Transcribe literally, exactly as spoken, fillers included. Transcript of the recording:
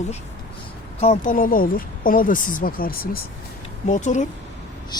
Olur. Kampanalı olur. Ona da siz bakarsınız. Motorun.